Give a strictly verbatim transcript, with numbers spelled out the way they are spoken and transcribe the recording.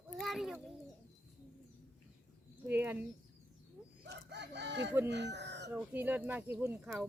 เพื่อนอยู่ เรียน ขี้พุ่นเราขี่รถมาขี้พุ่นเขา